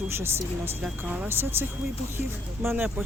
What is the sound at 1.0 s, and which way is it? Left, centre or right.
Speech, right.